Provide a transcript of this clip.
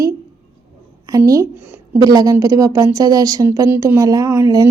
आणि बिर्ला गणपती बाप्पांचं दर्शन पण तुम्हाला ऑनलाईन.